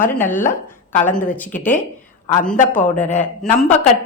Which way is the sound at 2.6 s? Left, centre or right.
Left.